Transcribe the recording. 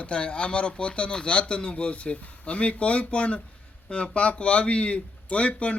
થાય. આ મારો પોતાનો જાત અનુભવ છે. અમે કોઈ પણ પાક વાવી, કોઈ પણ.